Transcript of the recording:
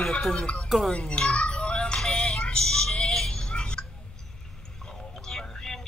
Coño, coño.